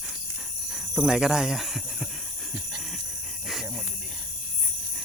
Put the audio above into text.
ตรงไหนก็ได้ฮะ แค่หมดอยู่ดี